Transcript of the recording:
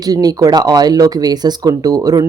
వీటిని కూడా ఆయిల్లోకి వేసేసుకుంటూ 2